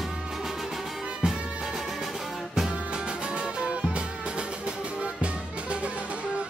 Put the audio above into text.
(no speech)